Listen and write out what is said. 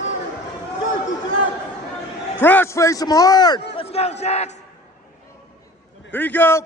Crossface him hard. Let's go, Jax. There you go.